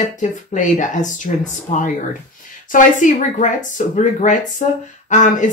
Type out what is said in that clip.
Deceptive play that has transpired. So I see regrets is